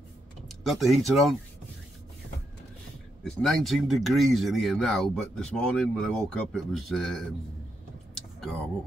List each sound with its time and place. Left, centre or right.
0.5 s speech: centre
3.3 s speech: centre